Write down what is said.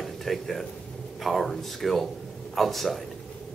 To take that power and skill outside.